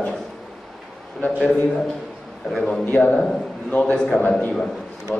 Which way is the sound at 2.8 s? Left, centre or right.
Centre.